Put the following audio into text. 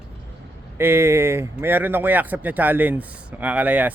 Eh, mayroon akong i-accept na challenge, mga kalayas.